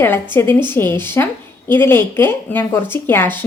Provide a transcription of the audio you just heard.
തിളച്ചതിന് ശേഷം ഇതിലേക്ക് ഞാൻ കുറച്ച് കാഷ്യൂ